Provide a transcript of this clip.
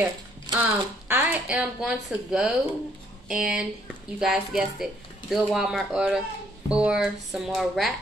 I am going to go and, you guys guessed it, do a Walmart order for some more rat.